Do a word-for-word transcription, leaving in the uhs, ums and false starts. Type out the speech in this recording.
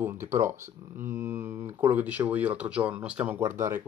Punti, però mh, quello che dicevo io l'altro giorno, non stiamo a guardare.